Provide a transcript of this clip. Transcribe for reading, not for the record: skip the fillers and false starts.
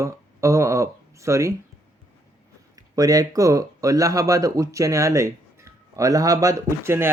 Sorry, पर्याय क अलाहाबाद उच्च न्यायालय. अलाहाबाद उच्च न्यायालय.